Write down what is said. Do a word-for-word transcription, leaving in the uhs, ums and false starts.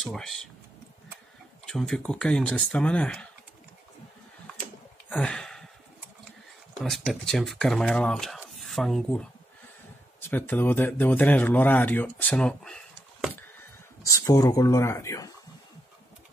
Ci un fiocco qua in questa maniera. Eh. Aspetta, c'è un ficcare magari l'altra. Fanculo. Aspetta, devo, te devo tenere l'orario, se no sforo con l'orario.